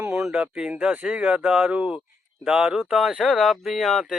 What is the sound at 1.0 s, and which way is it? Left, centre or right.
Speech, right.